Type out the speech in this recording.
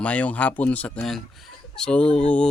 Mayong hapon sa tanan. So